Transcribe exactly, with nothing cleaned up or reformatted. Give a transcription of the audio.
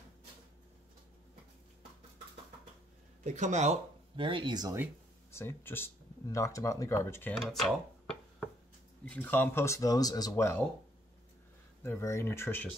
They come out very easily. See, just knocked them out in the garbage can, that's all. You can compost those as well. They're very nutritious.